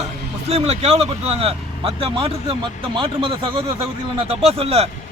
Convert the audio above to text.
முஸ்லீம்களை கேவலப்படுத்துவாங்க. மற்ற மாற்று மத சகோதர சகோதரிகளை நான் தப்பாக சொல்ல.